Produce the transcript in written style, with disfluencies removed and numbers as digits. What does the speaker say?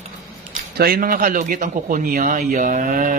So, ayun mga kalugit, ang kuko niya. Ayan.